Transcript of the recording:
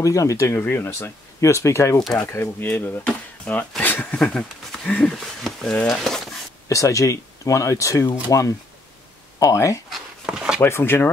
We're going to be doing a review on this thing. USB cable, power cable, yeah, blah, blah. Alright. SAG 1021i waveform generator.